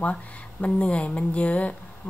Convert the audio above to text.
ว่ามันเหนื่อยมันเยอะ